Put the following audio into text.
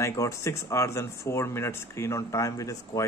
I got 6 hours and 4 minutes screen on time, which is quite